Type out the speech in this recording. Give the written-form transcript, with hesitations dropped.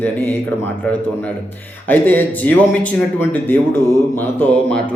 అని ఇక్కడ మాట్లాడుతూ ఉన్నాడు. అయితే జీవం ఇచ్చినటువంటి దేవుడు మనతో.